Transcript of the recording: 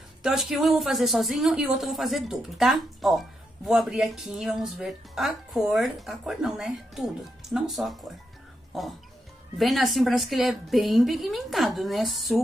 Então, acho que um eu vou fazer sozinho e o outro eu vou fazer duplo, tá? Ó, vou abrir aqui, vamos ver a cor. A cor não, né? Tudo, não só a cor. Ó, vendo assim, parece que ele é bem pigmentado, né?